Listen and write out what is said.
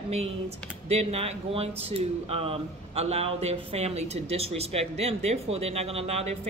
Means they're not going to allow their family to disrespect them. Therefore, they're not going to allow their